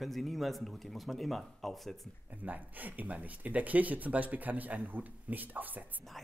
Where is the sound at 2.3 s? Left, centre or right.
Right.